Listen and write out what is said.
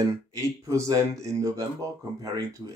8% in November comparing to